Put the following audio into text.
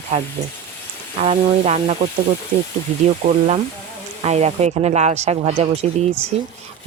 থাকবে। আর আমি ওই রান্না করতে করতে একটু ভিডিও করলাম। আর দেখো এখানে লাল শাক ভাজা বসিয়ে দিয়েছি।